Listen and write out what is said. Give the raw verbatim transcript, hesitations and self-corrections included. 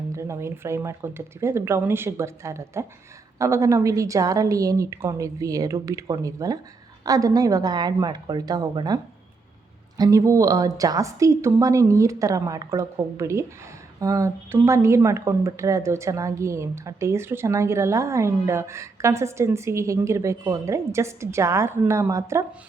ಅಂದರೆ ನಾವೇನು ಫ್ರೈ ಮಾಡ್ಕೊತಿರ್ತೀವಿ, ಅದು ಬ್ರೌನಿಷಿಗೆ ಬರ್ತಾ ಇರುತ್ತೆ. ಆವಾಗ ನಾವಿಲ್ಲಿ ಜಾರಲ್ಲಿ ಏನು ಇಟ್ಕೊಂಡಿದ್ವಿ, ರುಬ್ಬಿಟ್ಕೊಂಡಿದ್ವಲ್ಲ, ಅದನ್ನು ಇವಾಗ ಆ್ಯಡ್ ಮಾಡ್ಕೊಳ್ತಾ ಹೋಗೋಣ. ನೀವು ಜಾಸ್ತಿ ತುಂಬಾ ನೀರು ಥರ ಮಾಡ್ಕೊಳ್ಳೋಕೆ ಹೋಗಬೇಡಿ. ತುಂಬ ನೀರು ಮಾಡ್ಕೊಂಡ್ಬಿಟ್ರೆ ಅದು ಚೆನ್ನಾಗಿ ಟೇಸ್ಟು ಚೆನ್ನಾಗಿರಲ್ಲ. ಆ್ಯಂಡ್ ಕನ್ಸಿಸ್ಟೆನ್ಸಿ ಹೆಂಗಿರಬೇಕು ಅಂದರೆ ಜಸ್ಟ್ ಜಾರನ್ನ ಮಾತ್ರ.